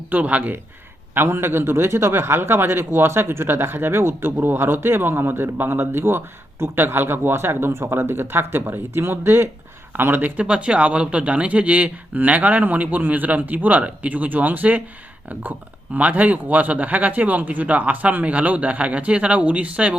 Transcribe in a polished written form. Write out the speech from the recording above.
উত্তর ভাগে এমনটা কিন্তু রয়েছে। তবে হালকা মাঝারি কুয়াশা কিছুটা দেখা যাবে উত্তর পূর্ব ভারতে এবং আমাদের বাংলার দিকেও টুকটাক হালকা কুয়াশা একদম সকালের দিকে থাকতে পারে। ইতিমধ্যে আমরা দেখতে পাচ্ছি আবহাওয়া দপ্তর জানিয়েছে যে নাগাল্যান্ড, মণিপুর, মিজোরাম, ত্রিপুরার কিছু কিছু অংশে মাঝারি কুয়াশা দেখা গেছে এবং কিছুটা আসাম, মেঘালয়েও দেখা গেছে। এছাড়া উড়িষ্যা এবং